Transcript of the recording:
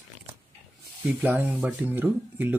ఈ ప్లానింగ్ బట్టి మీరు ఇల్లు.